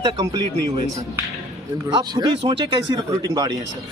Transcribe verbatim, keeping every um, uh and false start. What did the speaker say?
तक कंप्लीट नहीं हुए सर। आप खुद ही सोचे कैसी रिक्रूटिंग बॉडी है सर।